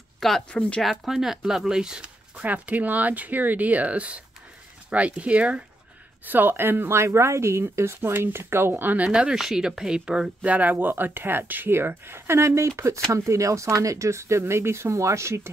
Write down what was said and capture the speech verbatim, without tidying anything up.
Got from Jacqueline at Lovely's Crafting Lodge. Here it is, right here. So, and my writing is going to go on another sheet of paper that I will attach here. And I may put something else on it, just to, maybe some washi tape.